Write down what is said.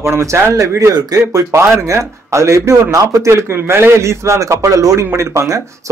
அப்போ நம்ம சேனல்ல வீடியோ இருக்கு, போய் பாருங்க. அதுல எப்படி ஒரு 47க்கு மேலேயே லீஃப் தான் அந்த கப்பலை லோடிங் பண்ணிருப்பாங்க.